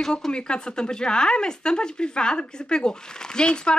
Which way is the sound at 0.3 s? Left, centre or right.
Left.